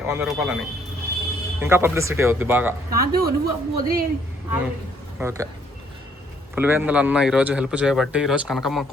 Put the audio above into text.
100 రూపాయలని. ఇంకా పబ్లిసిటీ అవుద్ది బాగా. కాదు, నువ్వు వదిలే. ఓకే. పులివెందుల అన్న ఈరోజు హెల్ప్ చేయబట్టి ఈరోజు కనకమ్మ.